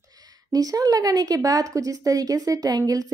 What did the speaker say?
निशान लगाने के बाद कुछ इस तरीके से ट्रायंगल।